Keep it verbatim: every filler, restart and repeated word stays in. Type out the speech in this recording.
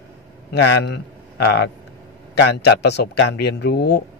งาน การจัดประสบการณ์เรียนรู้